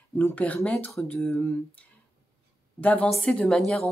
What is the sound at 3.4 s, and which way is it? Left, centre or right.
Speech, centre.